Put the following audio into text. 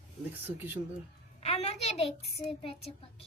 দেখছো কি সুন্দর। আমাকে দেখছে পেঁচা পাখি।